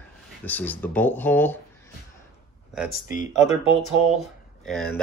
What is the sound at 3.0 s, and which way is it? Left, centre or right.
Speech, left.